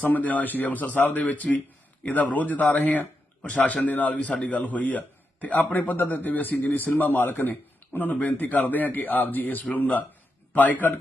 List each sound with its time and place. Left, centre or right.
0.1 s a man's voice: left